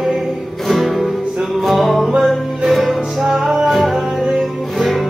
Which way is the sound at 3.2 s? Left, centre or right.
Centre.